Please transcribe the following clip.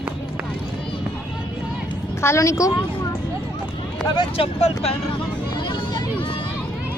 खा लो निको। अबे चप्पल पहन।